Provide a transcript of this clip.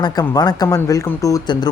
வணக்கம் வணக்கம் and welcome to Chandru.